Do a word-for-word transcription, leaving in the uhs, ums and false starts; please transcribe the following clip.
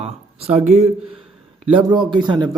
ဆာဂေးလက်ဘရော့ကိစ္စနဲ့